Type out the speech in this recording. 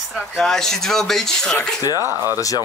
Ja, hij zit wel een beetje strak. Ja? Oh, dat is jammer.